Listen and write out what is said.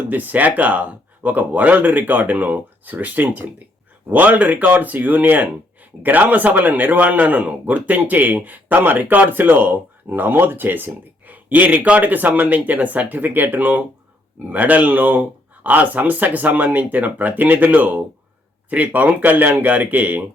శాఖ ఒక వరల్డ్ రికార్డును సృష్టించింది. World records union గ్రామ సభల నిర్వహణను గుర్తించి తమ రికార్డ్స్లో నమోదు చేసింది. ఈ రికార్డుకు సంబంధించిన సర్టిఫికేట్ను, మెడల్ను ఆ సంస్థకు సంబంధించిన ప్రతినిధులు శ్రీ పవన్ కళ్యాణ్ గారికి.